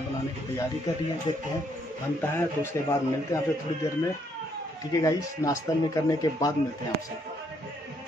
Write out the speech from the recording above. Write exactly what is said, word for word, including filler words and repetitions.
बनाने की तैयारी कर रही है, देखते हैं बनता है तो उसके बाद मिलते हैं आपसे थोड़ी देर में। ठीक है गाइस, नाश्ता में करने के बाद मिलते हैं आपसे।